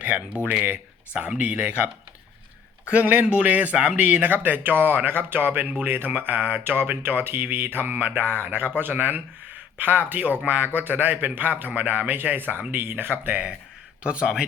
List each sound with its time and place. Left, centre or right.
0.6 s speech: right
2.9 s speech: right
14.0 s speech: centre